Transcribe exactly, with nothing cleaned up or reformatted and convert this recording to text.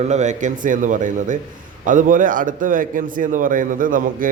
Vacancy എന്ന് പറയുന്നത്. അതുപോലെ അടുത്ത വേക്കൻസി എന്ന് പറയുന്നത് നമുക്ക്.